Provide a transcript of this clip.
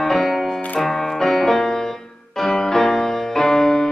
(no speech)